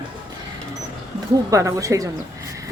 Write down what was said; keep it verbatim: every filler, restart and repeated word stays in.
ধূপ বানাবো সেই জন্য।